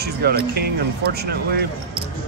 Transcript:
She's got a king, unfortunately.